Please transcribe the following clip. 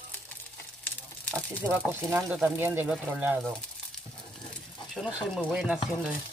Así se va cocinando también del otro lado. Yo no soy muy buena haciendo esto.